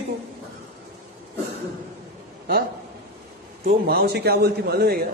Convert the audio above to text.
तू? हाँ, तो मावशी क्या बोलती मालूम है क्या?